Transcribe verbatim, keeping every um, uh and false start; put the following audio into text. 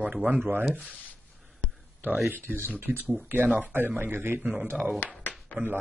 OneDrive, da ich dieses Notizbuch gerne auf all meinen Geräten und auch online.